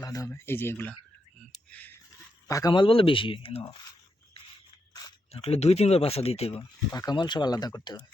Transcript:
আলাদা হবে। এই যে এগুলা পাকা মাল বলে বেশি কেন, দরকার হলে 2-3 বার বাসা দিতে হবে, পাকা মাল সব আলাদা করতে হবে।